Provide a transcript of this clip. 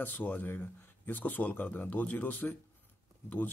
100 आ जाएगा। इसको सोल्व कर देना, 2 0 से 2।